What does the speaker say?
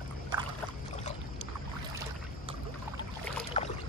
(no speech)